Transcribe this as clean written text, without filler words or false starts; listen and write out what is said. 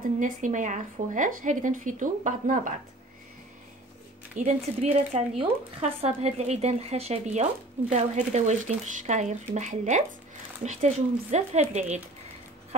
الناس اللي ما يعرفوهاش، هكذا نفيدوا بعضنا بعض. إذا التدبيره تاع اليوم خاصة بهاد العيدان الخشبية، نباعو هكذا واجدين في الشكاير في المحلات، نحتاجوهم بزاف هاد العيد.